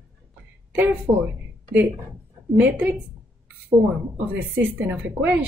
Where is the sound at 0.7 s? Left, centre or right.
Right.